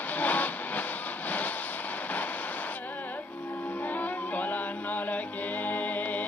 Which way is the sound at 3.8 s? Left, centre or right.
Left.